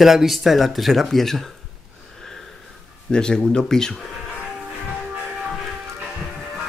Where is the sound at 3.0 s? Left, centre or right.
Centre.